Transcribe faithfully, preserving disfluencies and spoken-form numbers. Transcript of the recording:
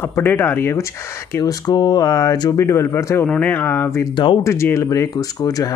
Update आ रही है कुछ कि उसको जो भी डेवलपर थे उन्होंने without jail break उसको जो है।